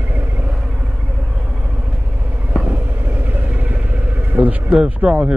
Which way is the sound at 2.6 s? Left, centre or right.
Right.